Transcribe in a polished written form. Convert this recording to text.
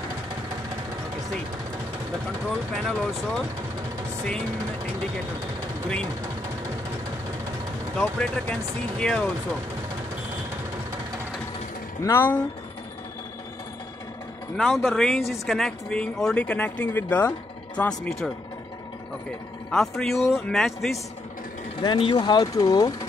Okay, see the control panel also same indicator, green. The operator can see here also. Now the range is already connecting with the transmitter. Okay, after you match this, then you have to